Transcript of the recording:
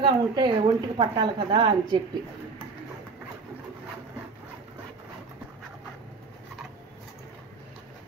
ఉంటే ఒంటికి పట్టాలి కదా అని చెప్పి.